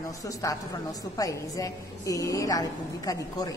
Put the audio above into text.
Nostro Stato, fra il nostro Paese e la Repubblica di Corea.